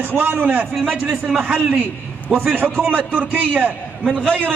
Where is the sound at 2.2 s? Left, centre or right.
Right.